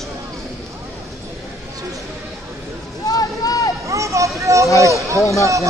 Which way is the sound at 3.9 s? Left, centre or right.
Right.